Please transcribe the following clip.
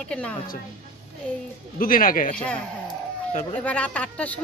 না। আচ্ছা। এই দুদিন আগে। আচ্ছা। হ্যাঁ হ্যাঁ। তারপরে? এবার রাত 8টার সময়।